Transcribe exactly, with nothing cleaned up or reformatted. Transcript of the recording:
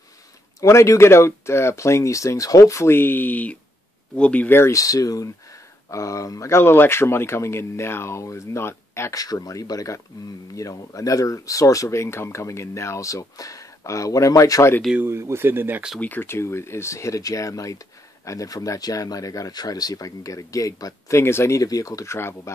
When I do get out uh, playing these things, hopefully will be very soon. Um, I got a little extra money coming in now. Not extra money, but I got, mm, you know, another source of income coming in now. So uh, what I might try to do within the next week or two is, is hit a jam night, and then from that jam night I gotta try to see if I can get a gig. But thing is, I need a vehicle to travel back.